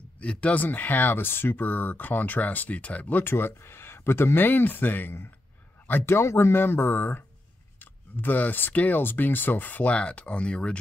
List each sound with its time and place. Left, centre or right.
0.2 s speech: left
6.0 s speech: left; by 10.8 s centre